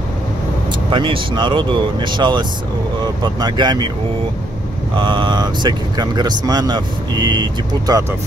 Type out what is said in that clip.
Поменьше народу мешалось под ногами у всяких конгрессменов и депутатов.